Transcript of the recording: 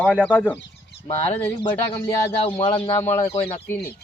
દવા લેતા જો ને. મારે તો હજી બટાકમ લેવા જાવ, મળે ના મળે કોઈ નક્કી નહીં.